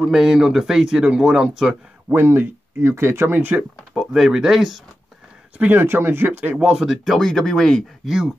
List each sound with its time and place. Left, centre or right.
0.1 s a man's voice: centre
2.1 s speech: right
3.3 s speech: right
3.9 s speech: centre
5.6 s speech: right
6.5 s speech: centre
6.8 s speech: centre
8.0 s speech: centre